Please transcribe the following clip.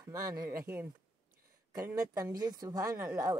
الرحمن الرحیم۔ کلمہ تمجید سبحان اللہ۔